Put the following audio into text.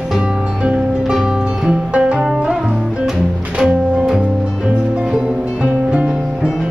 (no speech)